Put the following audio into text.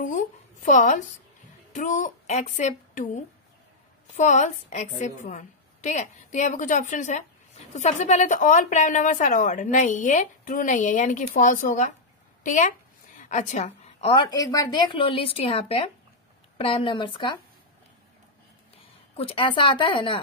True, false, true except 2, false except 1। ठीक है, तो यहाँ पे कुछ ऑप्शंस है। तो सबसे पहले तो all prime numbers are odd, नहीं ये ट्रू नहीं है, यानी कि फॉल्स होगा। ठीक है, अच्छा और एक बार देख लो लिस्ट यहाँ पे प्राइम नंबर्स का, कुछ ऐसा आता है ना।